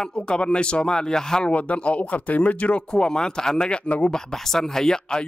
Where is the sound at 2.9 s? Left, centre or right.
Centre.